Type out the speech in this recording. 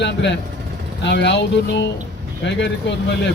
ಅಂದರೆ ನಾವು ಯಾವುದನ್ನು ಕೈಗಾರಿಕೋದ್ಯಮದಲ್ಲಿ.